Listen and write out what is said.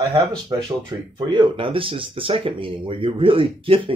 I have a special treat for you. Now, this is the second meaning where you're really giving.